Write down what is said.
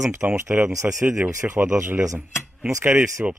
Потому что рядом соседи, у всех вода с железом. Ну, скорее всего.